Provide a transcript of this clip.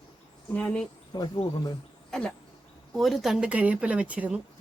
ഞാൻ ഇളക്കി കൊടുക്കണ്ടേ? അല്ല, ഒരു തണ്ട് കരിവേപ്പില വെച്ചിരുന്നു.